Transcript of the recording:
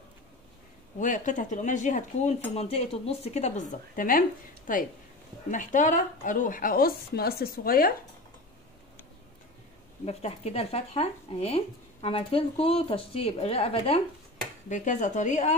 وقطعه القماش دي هتكون في منطقة النص كده بالظبط. تمام. طيب محتارة أروح اقص مقص صغير، بفتح كده الفتحة اهي. عملت لكم تشطيب الرقبة ده بكذا طريقه.